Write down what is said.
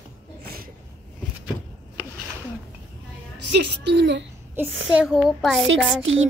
16 है। इससे हो पाएगा। 16।